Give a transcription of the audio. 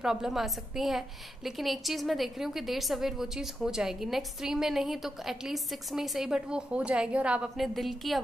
Problem आ सकती है, लेकिन एक चीज़ मैं देख रही हूँ कि देर सवेर वो चीज़ हो जाएगी। नेक्स्ट 3 में नहीं तो एटलीस्ट 6 में सही, बट वो हो जाएगी और आप अपने दिल की।